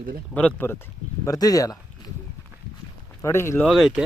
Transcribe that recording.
ಬರುತ್ತೆ ಬರುತ್ತೆ, ಬರ್ತಿದೆಯಲ್ಲ ನೋಡಿ, ಇಲ್ಲಿ ಹೋಗೈತೆ.